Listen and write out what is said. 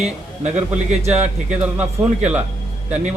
नगरपालिकेच्या ठेकेदारांना फोन केला, त्यांनी.